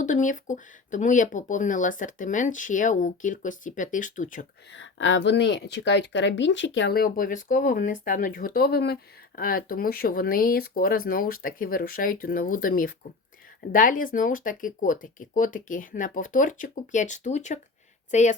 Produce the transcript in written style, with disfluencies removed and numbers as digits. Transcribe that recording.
Домівку, тому я поповнила асортимент ще у кількості 5 штучок. Вони чекають карабінчики, але обов'язково вони стануть готовими, тому що вони скоро знову ж таки вирушають у нову домівку. Далі знову ж таки котики. Котики на повторчику 5 штучок. Це я